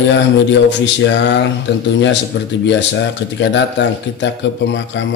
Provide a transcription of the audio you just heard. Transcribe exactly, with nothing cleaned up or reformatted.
Ya, Media Official, tentunya seperti biasa ketika datang kita ke pemakaman.